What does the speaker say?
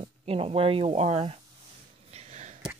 where you are.